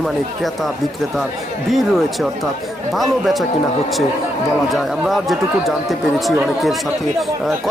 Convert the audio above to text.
পরিমাণে ক্রেতা বিক্রেতার ভিড় রয়েছে, অর্থাৎ ভালো বেচা কিনা হচ্ছে বলা যায়। আমরা যেটুকু জানতে পেরেছি অনেকের সাথে।